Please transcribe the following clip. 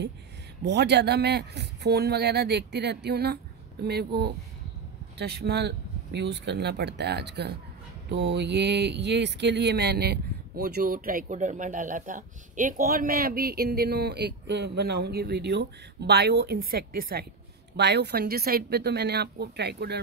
बहुत ज़्यादा मैं फ़ोन वगैरह देखती रहती हूँ ना, तो मेरे को चश्मा यूज़ करना पड़ता है आजकल। तो ये इसके लिए मैंने वो जो ट्राइकोडर्मा डाला था। एक और मैं अभी इन दिनों एक बनाऊंगी video, bio insecticide, bio fungicide पे तो मैंने आपको ट्राइकोडर्मा।